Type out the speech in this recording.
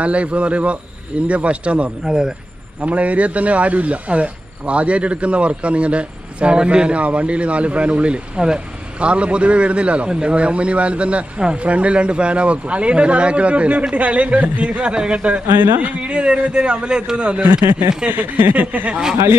Life എന്ന് പറയുമ്പോൾ India ഫസ്റ്റാന്ന് പറഞ്ഞു. അതെ അതെ. നമ്മളെ ഏരിയയിൽ തന്നെ ആരുമില്ല. അതെ. അപ്പോൾ ആദ്യമായിട്ട് എടുക്കുന്ന വർക്കാണ് നിങ്ങളുടെ വണ്ടിയിൽ 4 ഫാൻ ഉള്ളിൽ. അതെ. കാറിൽ പൊതുവേ വരുന്നില്ലല്ലോ. ഒമിനി വാനിൽ തന്നെ ഫ്രണ്ടിൽ 2 ഫാനാ വെക്കും, ബാക്കിലൊക്കെ. അളി.